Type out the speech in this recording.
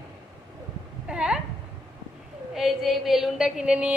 হ্যাঁ, এই যে এই বেলুনটা কিনে নিয়ে।